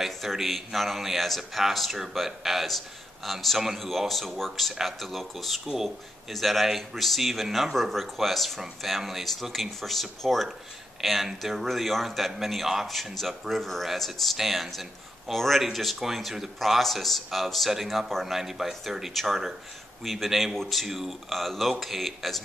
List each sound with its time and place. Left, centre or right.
0.0 s speech: centre